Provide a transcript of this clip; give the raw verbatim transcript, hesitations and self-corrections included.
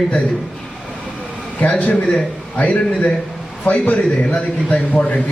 ಹೇಳ್ತಾ ಇದ್ದೀನಿ. ಕ್ಯಾಲ್ಸಿಯಂ ಇದೆ, ಐರನ್ ಇದೆ, ಫೈಬರ್ ಇದೆ, ಎಲ್ಲದಕ್ಕಿಂತ ಇಂಪಾರ್ಟೆಂಟ್.